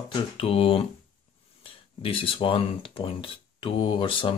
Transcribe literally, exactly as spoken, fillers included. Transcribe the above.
To this is one point two or something.